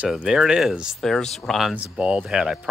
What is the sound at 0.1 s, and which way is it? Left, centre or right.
Speech, centre.